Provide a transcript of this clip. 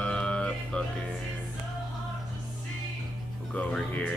Fucking. We'll go over here.